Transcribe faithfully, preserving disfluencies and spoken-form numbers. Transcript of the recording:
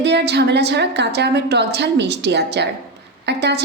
দেওয়ার ঝামেলা ছাড়া কাঁচা আমের টক ঝাল মিষ্টি আচার। আর তাছাড়া।